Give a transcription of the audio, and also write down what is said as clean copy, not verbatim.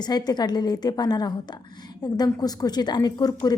साहित्य काढलेले ते पाहणार आहोत. एकदम खुसखुशीत आणि कुरकुरीत.